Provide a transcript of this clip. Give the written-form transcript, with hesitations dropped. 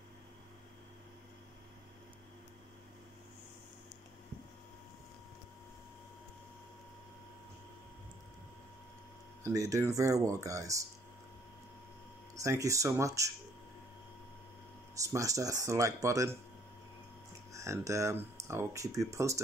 And they're doing very well, guys. Thank you so much. Smash that like button, and I will keep you posted.